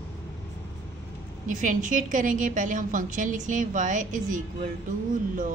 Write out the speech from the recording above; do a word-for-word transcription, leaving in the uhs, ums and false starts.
Differentiate करेंगे, पहले हम फंक्शन लिख लें, y is equal to.